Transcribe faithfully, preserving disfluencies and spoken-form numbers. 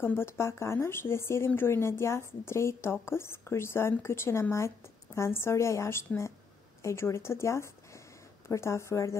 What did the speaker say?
Këmbët pak anash dhe sjellim gjurin e djathtë drejt tokës, kryqëzojmë kyçin e majtë nga anësorja e jashtme e gjurit të djathtë për të afruar dhe.